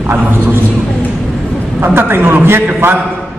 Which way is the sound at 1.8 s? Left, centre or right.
Right.